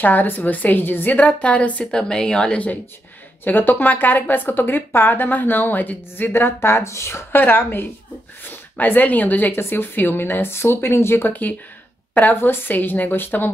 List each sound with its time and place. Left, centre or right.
0.0 s speech: left